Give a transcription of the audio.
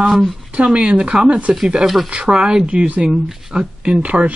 Tell me in the comments if you've ever tried using intarsia.